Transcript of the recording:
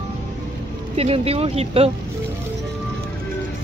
Tiene un dibujito.